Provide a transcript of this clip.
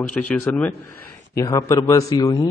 Constitution में। यहाँ पर बस यूं ही।